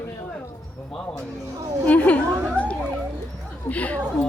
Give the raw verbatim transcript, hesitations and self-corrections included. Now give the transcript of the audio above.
고마워요.